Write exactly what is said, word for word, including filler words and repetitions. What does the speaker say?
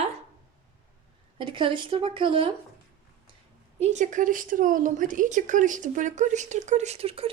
Hadi karıştır bakalım. İyice karıştır oğlum. Hadi iyice karıştır. Böyle karıştır, karıştır, karıştır.